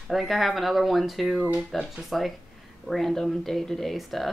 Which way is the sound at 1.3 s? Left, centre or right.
Right.